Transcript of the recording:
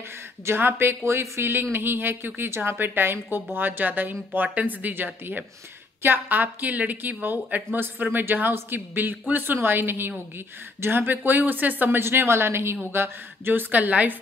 जहाँ पे कोई फीलिंग नहीं है, क्योंकि जहाँ पे टाइम को बहुत ज़्यादा इम्पोर्टेंस दी जाती है। क्या आपकी लड़की वो एटमॉस्फेयर में जहाँ उसकी बिल्कुल सुनवाई नहीं होगी, जहाँ पे कोई उसे समझने वाला नहीं होगा, जो उसका लाइफ